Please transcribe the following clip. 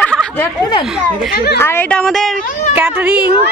আর এটা আমাদের ক্যাটারিং।